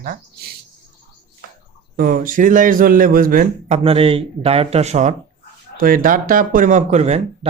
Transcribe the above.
না। তো series light জ্বললে বুঝবেন আপনার এই ডায়োডটা শর্ট। তো এই ডায়োডটা পরিমাপ করবেন।